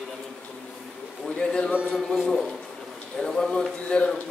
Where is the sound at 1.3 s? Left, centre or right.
Centre.